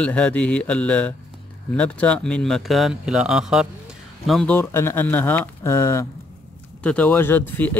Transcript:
هذه النبتة من مكان إلى آخر. ننظر أنها تتواجد في.